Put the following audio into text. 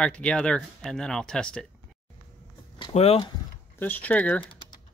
Back together, and then I'll test it. Well, this trigger